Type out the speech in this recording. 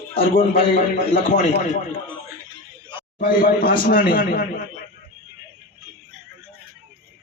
અર્ગુનભાઈ લખવાણી, ભાઈ આસનાણી.